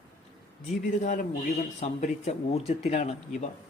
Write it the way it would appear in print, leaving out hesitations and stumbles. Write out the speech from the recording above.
ജീവിതകാലം മുഴുവൻ സംഭരിച്ച ഊർജത്തിലാണ് ഇവ.